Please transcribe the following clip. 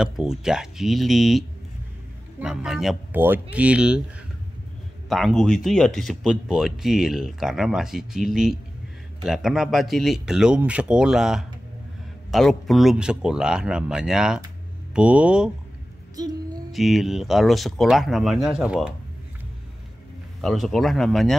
Bocah cilik. Namanya bocil. Tangguh itu ya disebut bocil karena masih cilik. Lah kenapa cilik? Belum sekolah. Kalau belum sekolah namanya bocil. Kalau sekolah namanya siapa? Kalau sekolah namanya?